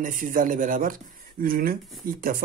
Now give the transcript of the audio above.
Sizlerle beraber ürünü ilk defa.